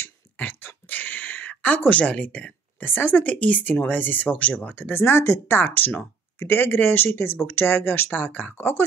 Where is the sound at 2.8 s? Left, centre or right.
Left.